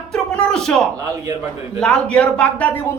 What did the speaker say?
মাত্র 1500। লাল গিয়ার বাগদাদি। লাল গিয়ার বাগদাদি।